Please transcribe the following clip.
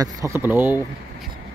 60គីឡូ។